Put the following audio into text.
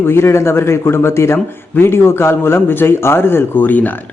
உயிரிழந்தவர்கள் குடும்பத்திடம் video call மூலம் விஜய் ஆறுதல் கூறினார்.